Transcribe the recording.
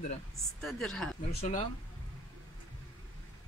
درهم. 6 درهم. مالو.